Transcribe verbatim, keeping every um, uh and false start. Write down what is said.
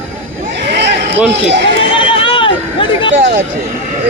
Goal kick. আছে।